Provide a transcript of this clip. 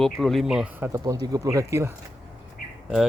25 ataupun 30 kaki lah.